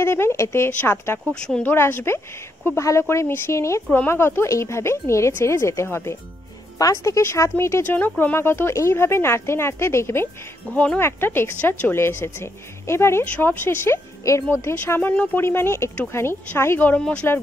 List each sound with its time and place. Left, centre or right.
0.0 s speech: left
1.3 s speech: centre
1.7 s speech: left
6.8 s speech: left
7.8 s speech: left
10.7 s speech: centre
11.0 s speech: left
13.2 s speech: left
15.0 s speech: left
17.0 s speech: centre